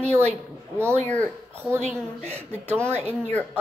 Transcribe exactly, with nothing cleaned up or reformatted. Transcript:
Like while you're holding the donut in your